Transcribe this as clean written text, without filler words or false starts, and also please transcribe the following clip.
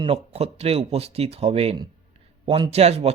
নক্ষত্রে উপস্থিত হবেন। 50।